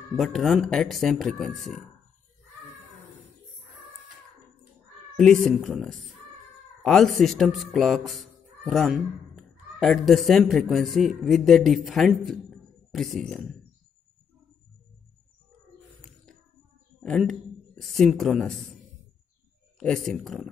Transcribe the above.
but run at same frequency. Polysynchronous. All systems clocks run at the same frequency with the defined precision. And synchronous, asynchronous.